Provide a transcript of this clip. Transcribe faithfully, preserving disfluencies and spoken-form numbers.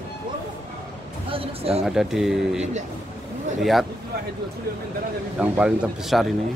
yang ada di Riyadh, yang paling terbesar ini.